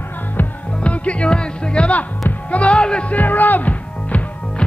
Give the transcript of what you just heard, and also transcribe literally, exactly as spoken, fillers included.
Come on, get your hands together. Come on, let's hear 'em.